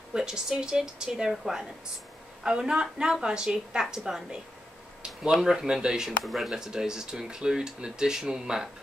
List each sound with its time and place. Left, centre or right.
0.1 s speech: centre
6.2 s speech: centre
6.5 s speech: centre